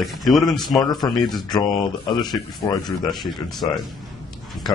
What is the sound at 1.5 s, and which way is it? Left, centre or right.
Speech, centre.